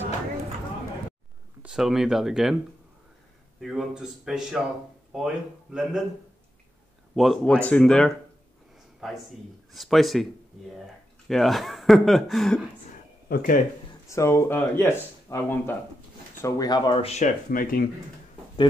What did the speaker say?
Tell me that again. Do you want to special oil blended? What's in there? Spicy. Spicy. Yeah. Yeah. Okay. So yes, I want that. So we have our chef making.